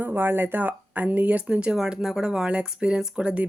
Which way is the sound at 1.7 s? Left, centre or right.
Centre.